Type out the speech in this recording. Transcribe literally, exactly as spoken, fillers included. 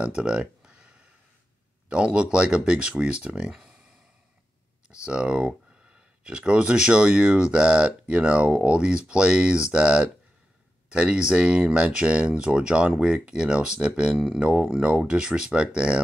Today. Don't look like a big squeeze to me. So just goes to show you that, you know, all these plays that Teddy Zane mentions or John Wick, you know, snipping, no, no disrespect to him.